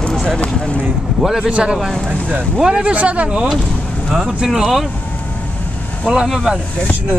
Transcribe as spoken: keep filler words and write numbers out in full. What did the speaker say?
ما سألش عني. ولا بيسأل ولا بيسأل. هون؟ كنت انه هون؟ والله ما بعرف.